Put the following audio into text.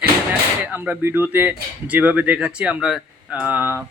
এখানে আমরা ভিডিওতে যেভাবে দেখাচ্ছি, আমরা।